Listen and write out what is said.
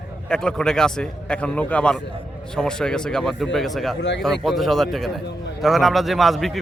1 লক্ষ টাকা আছে, এখন নৌকা আবার সমস্যা হয়ে গেছে, আবার ডুবে গেছে গা, তখন 50,000 টাকা নেয়। তখন আমরা যে মাছ বিক্রি।